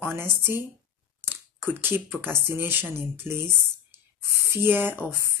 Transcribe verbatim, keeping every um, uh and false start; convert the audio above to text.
Honesty could keep procrastination in place. Fear of